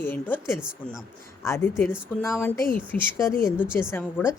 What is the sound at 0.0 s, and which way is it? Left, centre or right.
Speech, centre.